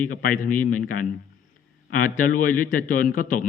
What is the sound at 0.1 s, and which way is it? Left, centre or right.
A man's voice, left.